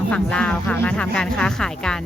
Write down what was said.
ฝั่งลาวค่ะ มาทำการค้าขายกัน